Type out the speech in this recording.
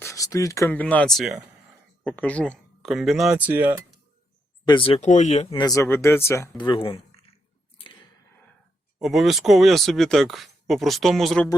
Стоїть комбінація. Покажу комбінація, без якої не заведеться двигун. Обов'язково я собі так по-простому зробив.